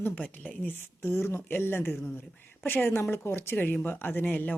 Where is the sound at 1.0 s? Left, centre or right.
Left.